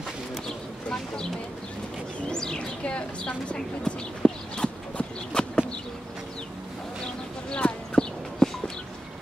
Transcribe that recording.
Ma anche a me, perché stanno sempre zitti. Devono parlare.